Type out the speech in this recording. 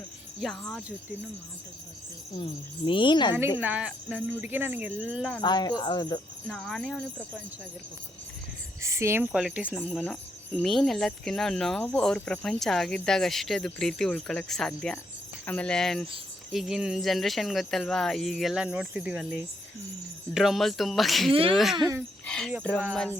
ಯಾರ ಜೊತೆನೂ ಮಾತಾಡ್ಬಾರ್ದು. ಮೇನ್. ನನಗೆ ನನ್ನ ಹುಡುಗಿ ನನಗೆಲ್ಲ ಅನ್ಬೇಕು. ಹೌದು. ನಾನೇ ಅವನಿಗೆ ಪ್ರಪಂಚ ಆಗಿರ್ಬೇಕು. ಸೇಮ್ ಕ್ವಾಲಿಟೀಸ್ ನಮಗೂ. ಮೇನ್ ಎಲ್ಲದಕ್ಕಿಂತ ನಾವು ಅವ್ರ ಪ್ರಪಂಚ ಆಗಿದ್ದಾಗ ಅಷ್ಟೇ ಅದು ಪ್ರೀತಿ ಉಳ್ಕೊಳ್ಳೋಕೆ ಸಾಧ್ಯ. ಆಮೇಲೆ ಈಗಿನ ಜನ್ರೇಷನ್ ಗೊತ್ತಲ್ವಾ, ಈಗೆಲ್ಲ ನೋಡ್ತಿದ್ದೀವಲ್ಲಿ ಡ್ರಮ್ಮಲ್ಲಿ ತುಂಬ ಡ್ರಮ್ಮಲ್ಲಿ.